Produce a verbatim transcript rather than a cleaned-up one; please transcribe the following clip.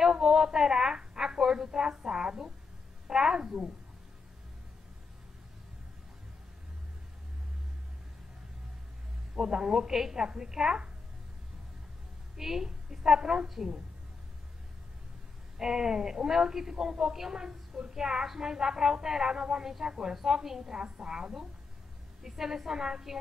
Eu vou alterar a cor do traçado para azul. Vou dar um OK para aplicar e está prontinho. É, o meu aqui ficou um pouquinho mais escuro que a arte, mas dá para alterar novamente a cor. É só vir em traçado e selecionar aqui.